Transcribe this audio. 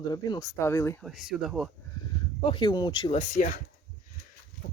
Драбину ставили ось сюди. Го. Ох, і вмучилась я.